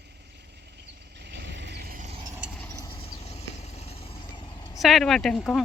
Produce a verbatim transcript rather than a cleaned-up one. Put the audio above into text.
સાર વાટે ને ઘઉં.